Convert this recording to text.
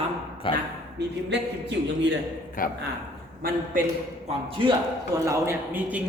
ครับ นะมีพิมพ์เล็กพิมพ์จิ๋วยังมีเลย ครับ มันเป็นความเชื่อตัวเราเนี่ยมีจริง